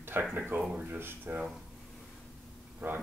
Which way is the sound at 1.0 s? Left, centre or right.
Right.